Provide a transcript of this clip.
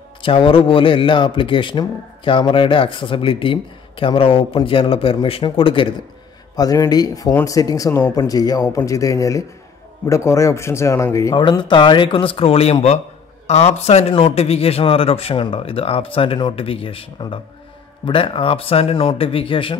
ചവറ് പോലെ എല്ലാ ആപ്ലിക്കേഷനും ക്യാമറയുടെ ആക്സസബിലിറ്റിയും ക്യാമറ ഓപ്പൺ ചെയ്യാനുള്ള പെർമിഷനും കൊടുക്കരുത്. അപ്പോൾ അതിനുവേണ്ടി ഫോൺ സെറ്റിങ്സ് ഒന്ന് ഓപ്പൺ ചെയ്യുക. ഓപ്പൺ ചെയ്ത് കഴിഞ്ഞാൽ ഇവിടെ കുറേ ഓപ്ഷൻസ് കാണാൻ കഴിയും. അവിടെ നിന്ന് താഴേക്കൊന്ന് സ്ക്രോൾ ചെയ്യുമ്പോൾ apps and notification എന്ന് പറയുന്നൊരു ഓപ്ഷൻ കണ്ടോ? ഇത് apps and notification കണ്ടോ? ഇവിടെ apps and notification.